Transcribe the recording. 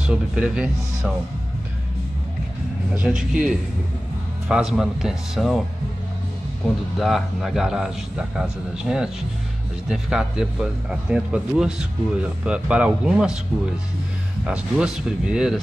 Sobre prevenção. A gente que faz manutenção, quando dá na garagem da casa da gente, a gente tem que ficar atento para duas coisas, para algumas coisas. As duas primeiras.